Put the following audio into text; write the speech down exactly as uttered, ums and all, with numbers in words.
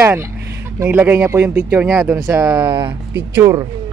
Nilagay niya po yung picture niya doon sa picture.